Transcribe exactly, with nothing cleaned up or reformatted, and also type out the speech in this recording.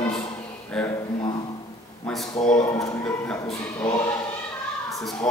É uma, uma escola construída com recurso próprio. Essa escola